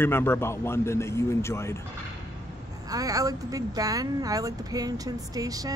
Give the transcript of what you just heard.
Remember about London that you enjoyed? I like the Big Ben. I like the Paddington Station.